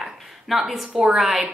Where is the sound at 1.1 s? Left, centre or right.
Centre.